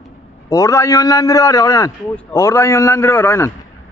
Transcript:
Oradan yönlendiriver aynen. Oradan yönlendiriver aynen.